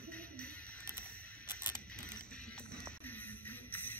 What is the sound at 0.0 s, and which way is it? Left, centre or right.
Music, centre.